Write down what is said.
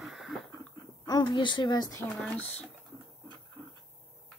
Obviously there's Tamers.